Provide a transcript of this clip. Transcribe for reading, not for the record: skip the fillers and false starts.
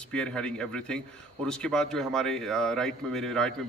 Spearheading everything. और उसके बाद जो है हमारे राइट में, मेरे राइट में।